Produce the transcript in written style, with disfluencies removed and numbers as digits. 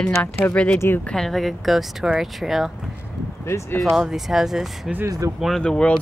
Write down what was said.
In October, they do kind of like a ghost tour trail of all of these houses. This is one of the world's